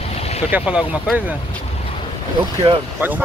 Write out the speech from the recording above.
O senhor quer falar alguma coisa? Eu quero. Pode falar.